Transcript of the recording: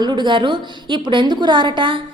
అల్లుడు గారు ఇప్పుడెందుకు రారట?